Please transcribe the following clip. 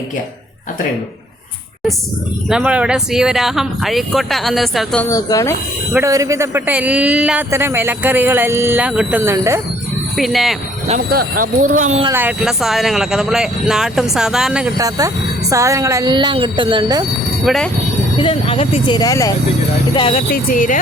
കഴിക്കുക, അത്രയേ ഉള്ളൂ. നമ്മളിവിടെ ശ്രീവരാഹം അഴിക്കോട്ട എന്ന സ്ഥലത്ത് വന്ന് നിൽക്കുകയാണ്. ഇവിടെ ഒരുവിധപ്പെട്ട എല്ലാത്തരം ഇലക്കറികളെല്ലാം കിട്ടുന്നുണ്ട്. പിന്നെ നമുക്ക് അപൂർവങ്ങളായിട്ടുള്ള സാധനങ്ങളൊക്കെ, നമ്മളെ നാട്ടും സാധാരണ കിട്ടാത്ത സാധനങ്ങളെല്ലാം കിട്ടുന്നുണ്ട്. ഇവിടെ ഇത് അകത്തിച്ചീര അല്ലേ? ഇത് അകത്തിച്ചീര.